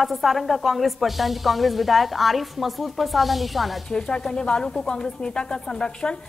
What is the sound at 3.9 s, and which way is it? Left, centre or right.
A woman's voice, left.